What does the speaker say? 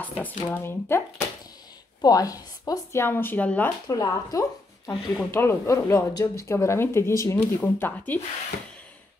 Basta sicuramente. Poi spostiamoci dall'altro lato, tanto io controllo l'orologio perché ho veramente 10 minuti contati.